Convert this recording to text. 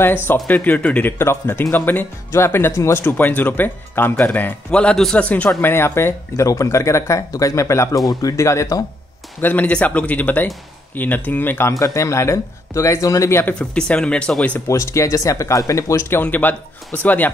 है software creative director of Nothing company, जो यहाँ पे नथिंग OS 2.0 पे काम कर रहे हैं। वाला दूसरा स्क्रीनशॉट मैंने यहाँ पे इधर ओपन करके रखा है। तो गाइस मैं पहले आप लोगों को ट्वीट दिखा देता हूँ। तो गाइस मैंने जैसे आप लोगों को चीज़ें बताई कि नथिंग में काम करते हैं म्लाडेन, तो गाइस उन्होंने भी यहाँ पे 57 मिनट्स को इसे पोस्ट किया है। जैसे यहाँ पे कालपे ने पोस्ट किया, उसके बाद यहाँ।